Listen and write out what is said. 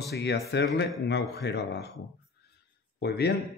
Conseguí hacerle un agujero abajo. Pues bien,